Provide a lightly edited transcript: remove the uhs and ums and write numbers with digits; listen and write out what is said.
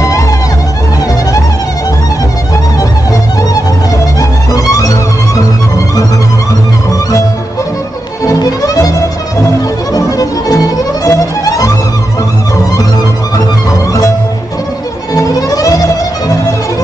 (no speech)